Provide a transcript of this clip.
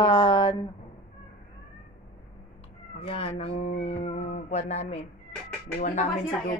Ayan, ang kuwan namin. Iwan namin si Dubai.